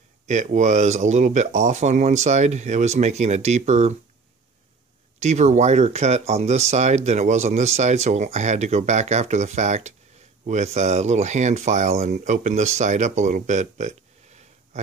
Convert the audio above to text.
It was a little bit off on one side. It was making a deeper, wider cut on this side than it was on this side, so I had to go back after the fact with a little hand file and open this side up a little bit. But I